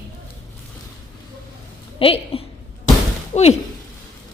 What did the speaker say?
เฮ้ย อุ้ย